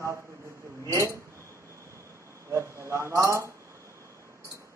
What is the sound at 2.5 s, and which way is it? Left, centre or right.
A man's voice, right.